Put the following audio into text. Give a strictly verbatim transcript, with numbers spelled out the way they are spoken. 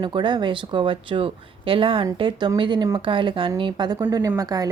కూడా వేసుకోవచ్చు. ఎలా అంటే తొమ్మిది నిమ్మకాయలు కానీ పదకొండు నిమ్మకాయలు.